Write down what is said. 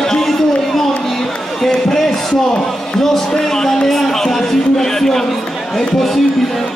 Genitori, nonni, che presso lo stand Alleanza Assicurazioni è possibile.